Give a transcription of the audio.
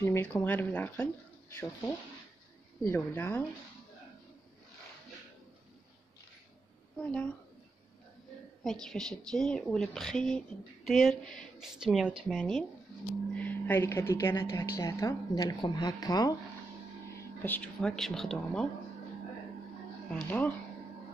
نفيلمي لكم غير بالعقل. شوفوا الأولى، voilà هاي كيفاش تجي، و le prix دير 680. هاي لك هادي كأنه تاع ثلاثة، ندير لكم هكا باش تشوفوها كيش مخدومة. Voilà.